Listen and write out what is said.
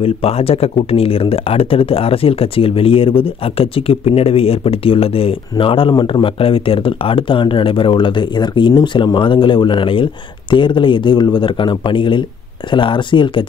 பாஜக கூட்டணியில் இருந்து அடுத்தடுத்து அரசியல் கட்சிகள் வெளியேறுவது அக்கட்சிக்கு பின்னடைவை ஏற்படுத்தியுள்ளது. நாடாளுமன்ற மக்களவைத் தேர்தல் அடுத்த ஆண்டு நடைபெற உள்ளது. இதற்கு இன்னும் சில மாதங்களே உள்ள நிலையில் தேர்தலை எதிர்கொள்வதற்கான பணிகளில் சில அரசியல் கட்சி.